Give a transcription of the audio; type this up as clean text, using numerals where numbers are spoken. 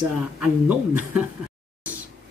Unknown.